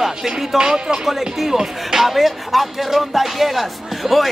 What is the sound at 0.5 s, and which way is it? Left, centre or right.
Speech, right.